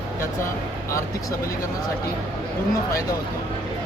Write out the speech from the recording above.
त्याचा आर्थिक सबलीकरणासाठी पूर्ण फायदा होतो.